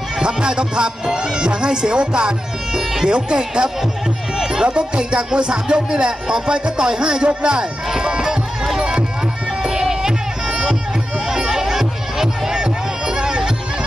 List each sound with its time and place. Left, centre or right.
0.2 s speech: right
8.0 s music: right
8.3 s music: centre